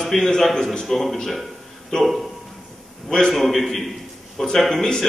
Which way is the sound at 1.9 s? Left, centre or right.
Centre.